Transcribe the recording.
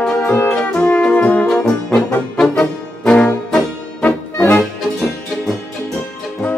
(no speech)